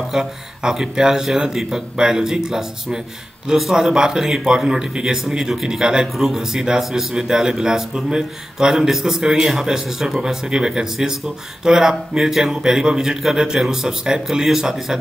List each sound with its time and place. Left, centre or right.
0.1 s speech: centre